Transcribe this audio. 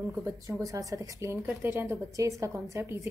उनको बच्चों को साथ साथ एक्सप्लेन करते जाएँ तो बच्चे इसका कॉन्सेप्ट ईजी।